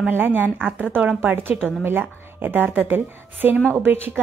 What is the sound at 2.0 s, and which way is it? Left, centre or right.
A woman's voice, right.